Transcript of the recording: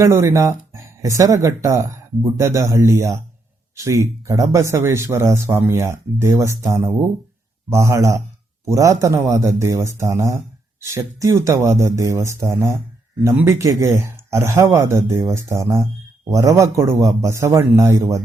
ಬೆಂಗಳೂರಿನ ಹೆಸರಘಟ್ಟ ಗುಡ್ಡದಹಳ್ಳಿಯ ಶ್ರೀ ಕಡಬಸವೇಶ್ವರ ಸ್ವಾಮಿಯ ದೇವಸ್ಥಾನವು ಬಹಳ ಪುರಾತನವಾದ ದೇವಸ್ಥಾನ, ಶಕ್ತಿಯುತವಾದ ದೇವಸ್ಥಾನ, ನಂಬಿಕೆಗೆ ಅರ್ಹವಾದ ದೇವಸ್ಥಾನ, ವರವ ಕೊಡುವ ಬಸವಣ್ಣ ಇರುವ.